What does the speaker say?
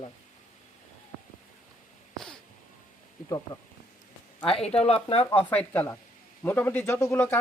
একটু অফ রাখো। আর এটা হলো আপনার off white colour. মোটামুটি যতগুলো।